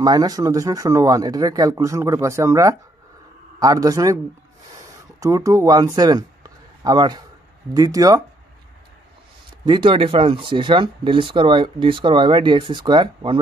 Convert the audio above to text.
Minus 0.01। এটাকে calculation করে পাচ্ছি আমরা 8.2217। আবার দ্বিতীয় differentiation del square y d square y by dx square one.